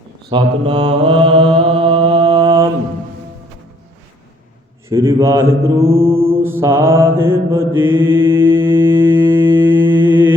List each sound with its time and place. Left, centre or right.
0.3 s mantra: right
4.9 s a man's voice: centre
6.3 s mantra: centre